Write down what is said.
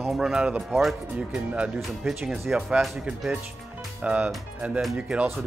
Home run out of the park. You can do some pitching and see how fast you can pitch. And then you can also do